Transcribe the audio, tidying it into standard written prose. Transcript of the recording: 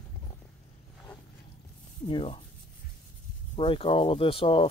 You rake all of this off.